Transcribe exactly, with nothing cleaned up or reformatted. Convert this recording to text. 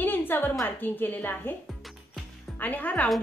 तीन इंचावर मार्किंग केलेलं आहे आणि हा राऊंड.